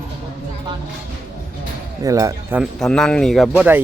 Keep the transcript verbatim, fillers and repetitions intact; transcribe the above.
นี่แหละถ้าถ้านั่งนี่ก็บ่ได้